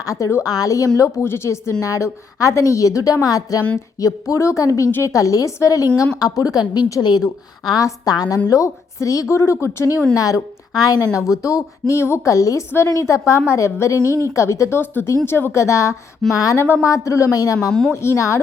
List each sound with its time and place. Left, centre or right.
0.0 s a woman's voice: left
7.8 s a woman's voice: left
8.4 s a woman's voice: left
14.0 s a woman's voice: right
14.3 s a woman's voice: left
17.7 s a woman's voice: centre
17.9 s a woman's voice: left